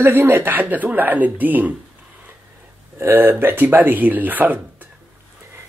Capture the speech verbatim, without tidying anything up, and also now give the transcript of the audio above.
الذين يتحدثون عن الدين باعتباره للفرد.